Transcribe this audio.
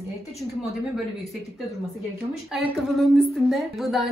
Gerekti. Çünkü modemin böyle bir yükseklikte durması gerekiyormuş. Ayakkabılığın üstünde. Bu daha